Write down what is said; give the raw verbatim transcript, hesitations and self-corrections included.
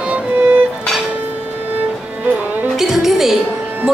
Kính thưa quý vị,